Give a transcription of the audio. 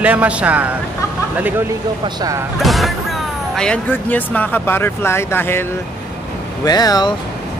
Problema siya. Naligaw-ligaw pa siya. Ayan, good news mga ka-butterfly dahil, well,